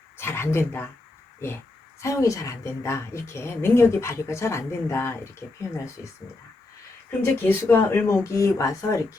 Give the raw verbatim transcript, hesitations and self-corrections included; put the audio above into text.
잘 안 된다. 예, 사용이 잘 안 된다. 이렇게 능력이 발휘가 잘 안 된다. 이렇게 표현할 수 있습니다. 그럼 이제 계수가 을목이 와서 이렇게.